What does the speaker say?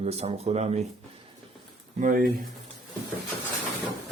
Ze samochodami. No i.